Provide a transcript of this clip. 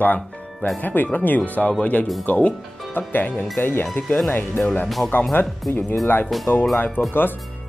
Toàn và khác biệt rất nhiều so với giao diện cũ. Tất cả những cái dạng thiết kế này đều là bo cong hết, ví dụ như Live Photo, Live Focus.